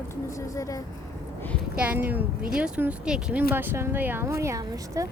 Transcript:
Gördüğünüz üzere, yani biliyorsunuz ki Ekim'in başlarında yağmur yağmıştı.